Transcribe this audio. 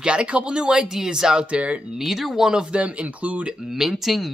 Got a couple new ideas out there. Neither one of them include minting